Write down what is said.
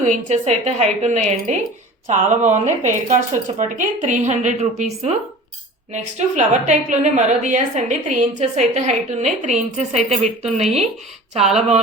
2 inches అయితే height ఉన్నాయండి. చాలా బాగున్నాయి. పేర్ కాస్ట్ వచ్చేప్పటికి 300 rupees. Next flower టైప్లోనే మరో దియాస్ అండి. 3 ఇంచెస్ అయితే హైట్ ఉన్నాయి, 3 ఇంచెస్ అయితే విడ్త్ ఉన్నాయి. చాలా బాగున్నాయి.